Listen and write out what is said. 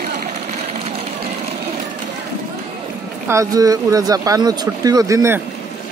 आज उरे जापान में छुट्टी को दिन है।